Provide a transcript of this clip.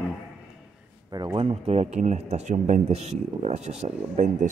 Pero bueno, estoy aquí en la estación bendecido, gracias a Dios, bendecido.